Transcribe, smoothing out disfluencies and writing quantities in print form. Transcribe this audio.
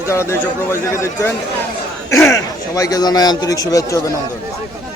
যারা দেশ ও প্রবাস থেকে দেখছেন সবাইকে জানাই আন্তরিক শুভেচ্ছা অভিনন্দন।